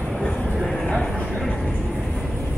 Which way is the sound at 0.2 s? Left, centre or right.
Centre.